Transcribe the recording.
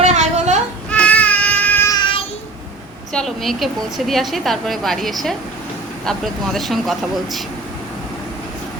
High বলো। চলো মেয়েকে পৌঁছে দিয়ে আসি, তারপরে বাড়ি এসে তারপরে তোমাদের সঙ্গে কথা বলছি।